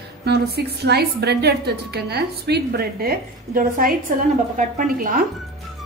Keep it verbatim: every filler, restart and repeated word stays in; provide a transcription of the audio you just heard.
நான் ஒரு six slice bread எடுத்து வச்சிருக்கேங்க, ஸ்வீட் பிரெட்டு. இதோட சைட்ஸ் எல்லாம் நம்ம இப்போ கட் பண்ணிக்கலாம்.